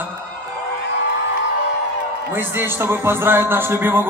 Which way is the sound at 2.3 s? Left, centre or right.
Right.